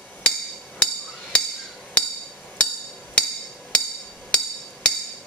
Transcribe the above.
(no speech)